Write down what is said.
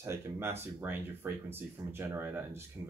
Take a massive range of frequency from a generator and just convert.